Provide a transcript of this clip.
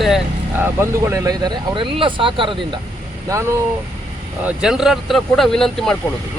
ಬಂಧುಗಳೆಲ್ಲ ಇದ್ದಾರೆ, ಅವರೆಲ್ಲ ಸಹಕಾರದಿಂದ ನಾನು ಜನರ ಹತ್ರ ಕೂಡ ವಿನಂತಿ ಮಾಡಿಕೊಳ್ಳೋದು.